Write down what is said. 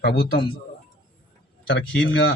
ప్రభుత్వం చాలా కీన్గా.